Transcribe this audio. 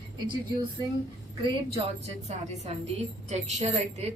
Introducing crepe georgette saris అండి. Texture అయితే